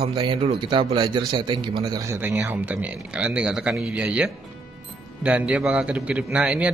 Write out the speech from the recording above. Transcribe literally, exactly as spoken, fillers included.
Home time-nya dulu. Kita belajar setting gimana cara settingnya home time-nya ini. Kalian tinggal tekan ini aja dan dia bakal kedip-kedip. Nah, ini.